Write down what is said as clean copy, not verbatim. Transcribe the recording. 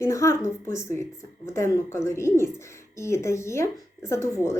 Він гарно вписується в денну калорійність і дає задоволення.